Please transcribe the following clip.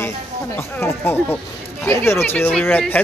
Oh, hi, little Twyla. We were at Pet.